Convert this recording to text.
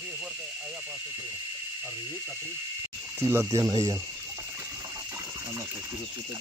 Sí la tiene ella.